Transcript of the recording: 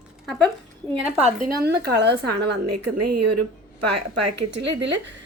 അപ്പം ഇങ്ങനെ 11 കളേഴ്സാണ് വന്നേക്കുന്നത് ഈ ഒരു പാക്കറ്റിൽ. ഇതിൽ.